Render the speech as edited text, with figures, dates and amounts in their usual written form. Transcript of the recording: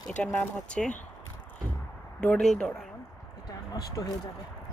এটার নাম হচ্ছে ডোডেল ডোরা। এটা নষ্ট হয়ে যাবে।